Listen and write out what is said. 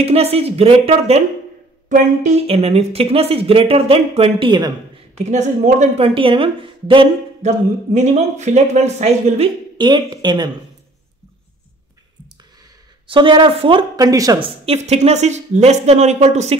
Thickness is greater than 20 mm, if thickness is greater than 20 mm, thickness is more than 20 mm, then the minimum fillet weld size will be 8 mm. So there are four conditions. If thickness is less than or equal to 6